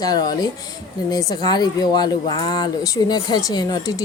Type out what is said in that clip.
ကြတော့လေနည်းနည်းစကားတွေပြောသွားလို့ပါလို့ရွှေနဲ့ခတ်ချင်တော့တိတိ။